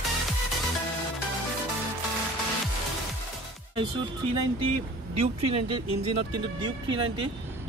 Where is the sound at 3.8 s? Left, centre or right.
Centre.